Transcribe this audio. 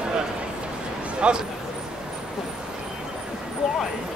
Why?